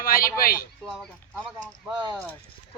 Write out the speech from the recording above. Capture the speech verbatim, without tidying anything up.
મારી ભાઈ. તું આમાં કા, આમાં કા, આમાં. બસ.